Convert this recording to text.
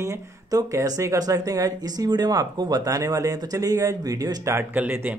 है, तो कैसे कर सकते हैं गाइज इसी वीडियो में आपको बताने वाले हैं। तो चलिए guys video start कर लेते हैं।